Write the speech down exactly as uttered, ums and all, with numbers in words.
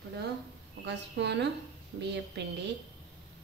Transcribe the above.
ఇప్పుడు ఒక స్పూను బియ్యం పిండి.